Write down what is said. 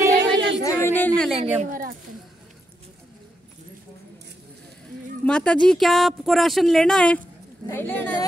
नहीं लेंगे। माता जी, क्या आपको राशन लेना है? नहीं लेना।